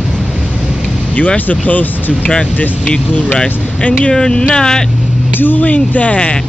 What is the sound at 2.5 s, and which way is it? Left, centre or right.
Speech, left.